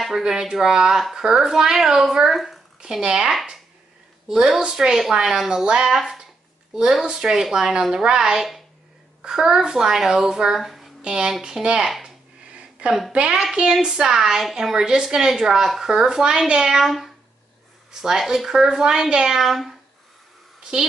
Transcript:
We're going to draw a curved line over, connect, little straight line on the left, little straight line on the right, curved line over, and connect. Come back inside and we're just going to draw a curved line down, slightly curved line down, keep